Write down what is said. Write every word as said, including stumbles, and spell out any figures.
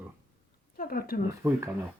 Zobaczymy. Na swój kanał.